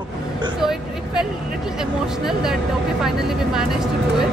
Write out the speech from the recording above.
So it felt a little emotional that okay, finally we managed to do it.